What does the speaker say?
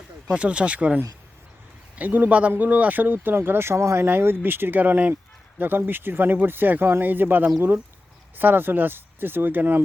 ফসল চাষ করেন। এগুলো বাদামগুলো আসলে উত্তোলন করার সময় হয় নাই ওই বৃষ্টির কারণে। যখন বৃষ্টির পানি পড়ছে, এখন এই যে বাদামগুলোর সারা চলে আসতেছে, ওই কারণে।